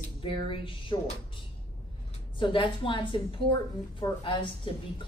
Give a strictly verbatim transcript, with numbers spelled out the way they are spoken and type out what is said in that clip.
Very short. So that's why it's important for us to be